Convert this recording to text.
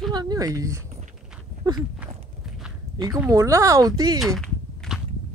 Wala niya eh. Iko mo lao ti.